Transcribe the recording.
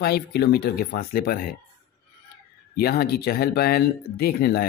5 kilometre के फासले पर है। यहाँ की चहल पहल देखने लायक।